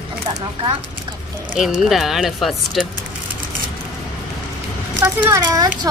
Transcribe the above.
എന്താ നോക്കാം. എന്താണ് ഫസ്റ്റ്? ഫസ്റ്റ് എന്ന് പറയുന്നത്?